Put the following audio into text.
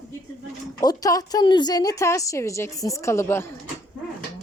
O tahtanın üzerine ters çevireceksiniz kalıbı.